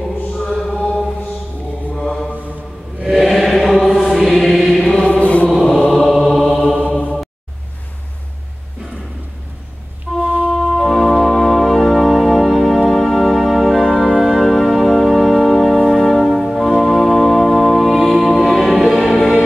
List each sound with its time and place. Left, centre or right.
0.4 s mantra: centre
3.1 s chant: centre
3.7 s music: centre
5.2 s chant: left
5.6 s choir: centre
5.9 s music: centre
10.2 s music: right
10.5 s organ: centre
12.9 s music: centre
14.4 s music: centre